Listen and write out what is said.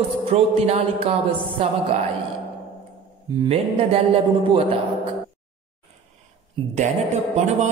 ප්‍රවෘත්ති නාලිකාව සමගයි. මෙන්න දැන් ලැබුණු පුවතක්. දැනට පනවා.